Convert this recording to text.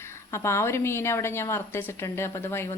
അപ്പോൾ ആ ഒരു മീൻ അവിടെ ഞാൻ വറുത്ത് വെച്ചിട്ടുണ്ട്. അപ്പോൾ അത് വൈകുന്നേരം.